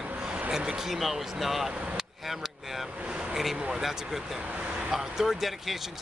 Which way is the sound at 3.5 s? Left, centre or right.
Right.